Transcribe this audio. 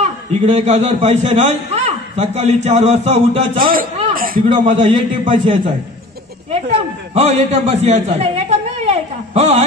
इकडे 1000 पैसे नाही. सकाळी 4 वाजता उठायचं आहे. तिकडं माझा एटीएम पैसे यायचा आहे. एटीएम? हो, एटीएम पैसे यायचा आहे. एटीएम नाही आहे का? हो.